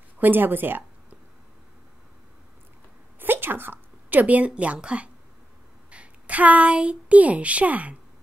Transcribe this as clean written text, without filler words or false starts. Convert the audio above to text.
혼자 해보세요。非常好，这边凉快。开电扇。